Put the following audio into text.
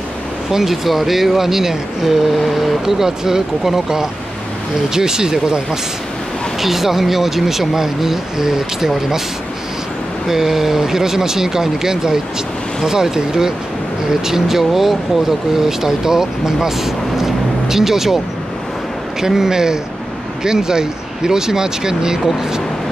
本日は令和2年、9月9日、17時でございます。岸田文雄事務所前に、来ております。広島市議会に現在出されている、陳情を報読したいと思います。陳情書、件名、現在広島地検に告